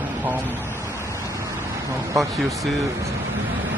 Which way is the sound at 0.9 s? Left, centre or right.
Left.